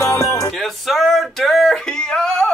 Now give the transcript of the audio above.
Yes, sir, Dirty.